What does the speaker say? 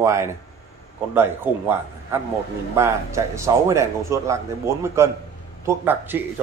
Ngoài này, con đẩy khủng hoảng H1300 chạy 60 đèn công suất, nặng tới 40 cân, thuốc đặc trị cho.